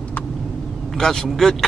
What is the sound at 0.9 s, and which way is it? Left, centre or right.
Speech, centre.